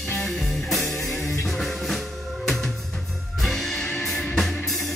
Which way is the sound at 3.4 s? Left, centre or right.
Centre.